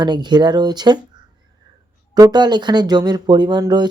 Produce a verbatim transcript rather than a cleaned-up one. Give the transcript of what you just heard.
এখানে ঘেরা রয়েছে। টোটাল এখানে জমির পরিমাণ রয়েছে।